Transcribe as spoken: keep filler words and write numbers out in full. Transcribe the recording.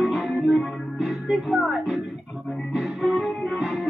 Six five.